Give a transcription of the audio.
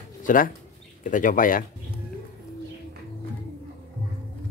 Sudah? Kita coba ya.